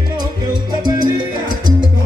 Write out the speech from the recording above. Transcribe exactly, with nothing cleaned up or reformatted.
Lo que usted pedía.